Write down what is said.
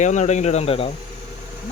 അറിയാവുന്ന എവിടെയെങ്കിലും ഇടണ്ടേടാ.